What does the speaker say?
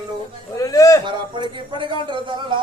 మరి అప్పటికి ఇప్పటికంటారు తలలా.